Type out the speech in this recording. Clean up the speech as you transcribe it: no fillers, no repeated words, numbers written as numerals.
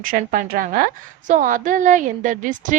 Mention பண்ணுறாங்க. So அதில் எந்த டிஸ்ட்ரிக்ட்